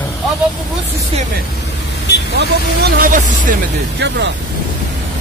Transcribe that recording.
Amma bu sistemi. Baba bunun hava sistemidir. Gəl bura.